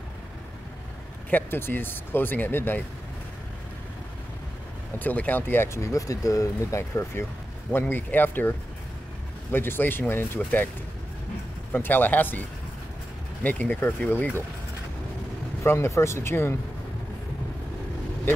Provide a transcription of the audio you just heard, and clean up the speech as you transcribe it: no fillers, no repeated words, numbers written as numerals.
Kept Tootsie's closing at midnight until the county actually lifted the midnight curfew 1 week after legislation went into effect from Tallahassee, making the curfew illegal. From the 1st of June, they